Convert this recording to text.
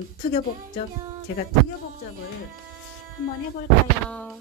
특여복접, 제가 특여복접을 한번 해볼까요?